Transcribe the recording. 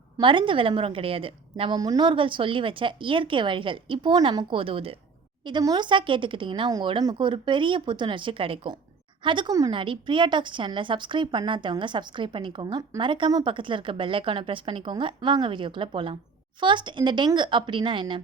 மருந்து விளம்பரம் கிடையாது. நம்ம முன்னோர்கள் சொல்லி வச்ச இயற்கை வழிகள் இப்போது நமக்கு உதவுது. இதை முழுசாக கேட்டுக்கிட்டிங்கன்னா உங்கள் உடம்புக்கு ஒரு பெரிய புத்துணர்ச்சி கிடைக்கும். அதுக்கு முன்னாடி பிரியா டாக்ஸ் சேனலை சப்ஸ்கிரைப் பண்ணாதவங்க சப்ஸ்கிரைப் பண்ணிக்கோங்க. மறக்காமல் பக்கத்தில் இருக்க பெல் ஐக்கானை ப்ரெஸ் பண்ணிக்கோங்க. வாங்க வீடியோக்குள்ளே போகலாம். ஃபர்ஸ்ட், இந்த டெங்கு அப்படின்னா என்ன?